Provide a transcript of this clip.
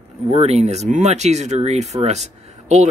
Wording is much easier to read for us older.